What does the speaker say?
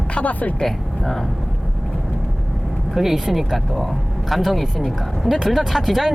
타봤을 때 그게 있으니까 또 감성이 있으니까. 근데 둘 다 차 디자인.